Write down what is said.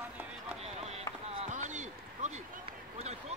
Chalani, Kobi, poď aj.